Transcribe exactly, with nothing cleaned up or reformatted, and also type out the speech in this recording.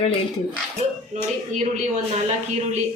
ಹೇಳ್ತೀನಿ. ನೋಡಿ, ಈರುಳ್ಳಿ ಒಂದು ನಾಲ್ಕು ಈರುಳ್ಳಿ.